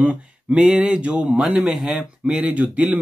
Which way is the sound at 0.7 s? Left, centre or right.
Centre.